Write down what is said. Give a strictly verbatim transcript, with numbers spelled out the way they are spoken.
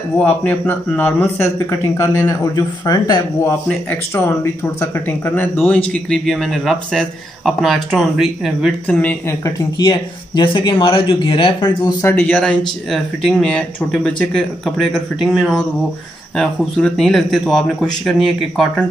वो आपने अपना नॉर्मल साइज पे कटिंग कर लेना है और जो फ्रंट है वो आपने एक्स्ट्रा ऑर्डिनरी थोड़ा सा कटिंग करना है। दो इंच के करीब ये मैंने रफ साइज अपना extra ordinary width में कटिंग किया है। जैसे कि हमारा जो घेरा है फ्रेंड्स वो साढ़े ग्यारह इंच फिटिंग में है। छोटे बच्चे के कपड़े अगर फिटिंग में ना हो तो वो खूबसूरत नहीं लगते, तो आपने कोशिश करनी है कि कॉटन।